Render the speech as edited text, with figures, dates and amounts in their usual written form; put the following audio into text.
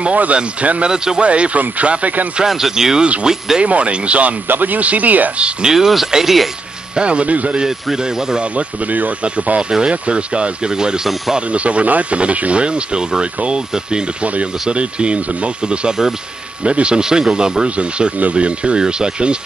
More than 10 minutes away from traffic and transit news weekday mornings on WCBS News 88. And the News 88 three-day weather outlook for the New York metropolitan area. Clear skies giving way to some cloudiness overnight. Diminishing winds, still very cold, 15 to 20 in the city, teens in most of the suburbs. Maybe some single numbers in certain of the interior sections.